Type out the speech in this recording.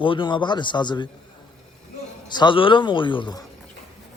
Koyduğuna bak hele sazı bir. Sazı öyle mi koyuyorduk?